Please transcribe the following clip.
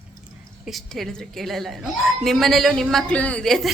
ಎಷ್ಟು ಹೇಳಿದ್ರು ಕೇಳಲ್ಲ ಏನು. ನಿಮ್ಮ ಮನೇಲೂ ನಿಮ್ಮ ಮಕ್ಕಳು ಇದೇ ಥರ.